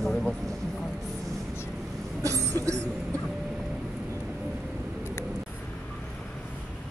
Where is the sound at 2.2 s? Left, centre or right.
Right.